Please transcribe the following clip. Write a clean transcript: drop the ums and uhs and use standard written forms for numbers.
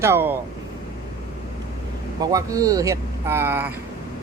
เจ้า บอกว่าคือเฮ็ด